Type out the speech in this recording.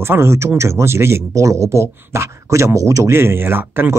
翻去中場嗰陣時咧，迎波攞波，嗱，佢就冇做呢一樣嘢啦。根據。